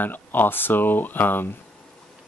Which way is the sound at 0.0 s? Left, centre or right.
Left.